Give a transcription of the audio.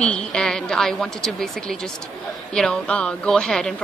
And I wanted to basically just, go ahead and